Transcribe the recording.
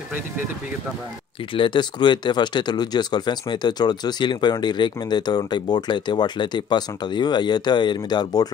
ఇప్పుడైతే ఇట్లయితే బిగిద్దాం రండి. ఇట్లయితే స్క్రూ అయితే ఫస్ట్ అయితే లూజ్ చేసుకోవాలి ఫ్రెండ్స్. మీరు అయితే చూడొచ్చు, సీలింగ్ పై ఉండి రేక్ మీద అయితే ఉంటాయి బోట్లు అయితే, వాటిలో అయితే ఇప్పాసి ఉంటుంది. అవి అయితే 8-6 బోట్లు.